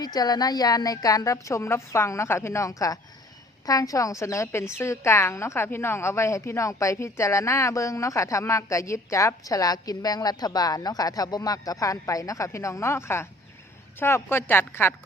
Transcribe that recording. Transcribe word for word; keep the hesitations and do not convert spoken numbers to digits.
วิจารณญาณในการรับชมรับฟังเนาะค่ะพี่น้องค่ะ ทางช่องเสนอเป็นสื่อกลางเนาะค่ะพี่น้องเอาไว้ให้พี่น้องไปพิจารณาเบิ่งเนาะค่ะถ้ามักก็หยิบจับฉลากกินแบ่งรัฐบาลเนาะค่ะถ้าบ่มักก็ผ่านไปเนาะค่ะพี่น้องเนาะค่ะ ชอบก็จัดขัด